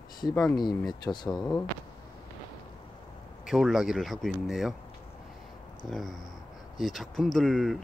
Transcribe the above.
씨방이 맺혀서 겨울나기를 하고 있네요. 이 작품들.